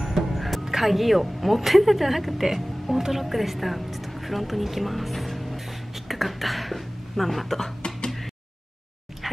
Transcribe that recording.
鍵を持ってたじゃなくてオートロックでした。ちょっとフロントに行きます。引っかかった。まんまと。は